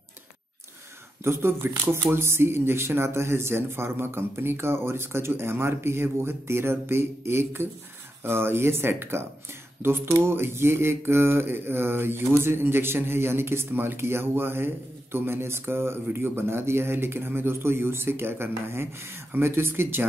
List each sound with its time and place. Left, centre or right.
1.2 s speech: right
8.2 s mantra: right